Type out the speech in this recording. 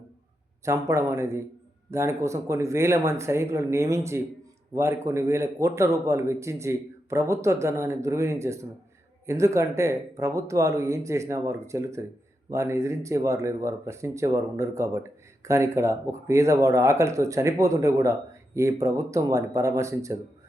చంపడం అనేది, దానికోసం కొన్ని వేల మంది సైనికులను నియమించి వారికి కొన్ని వేల కోట్ల రూపాయలు వెచ్చించి ప్రభుత్వ ధనాన్ని దుర్వినియోగం చేస్తున్నారు. ఎందుకంటే ప్రభుత్వాలు ఏం చేసినా వారికి చెల్లుతుంది, వారిని ఎదిరించేవారు లేరు, వారు ప్రశ్నించేవారు ఉండరు కాబట్టి. కానీ ఇక్కడ ఒక పేదవాడు ఆకలితో చనిపోతుంటే కూడా ఈ ప్రభుత్వం వారిని పరామర్శించదు.